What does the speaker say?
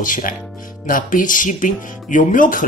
起来。那 B7 兵有没有可